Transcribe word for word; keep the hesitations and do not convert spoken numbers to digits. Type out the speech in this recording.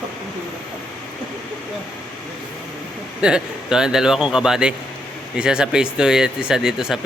Ito ang dalawa kong kabady. Isa sa phase two at isa dito sa